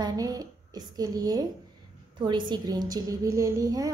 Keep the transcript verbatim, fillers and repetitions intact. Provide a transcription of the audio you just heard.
मैंने इसके लिए थोड़ी सी ग्रीन चिली भी ले ली है।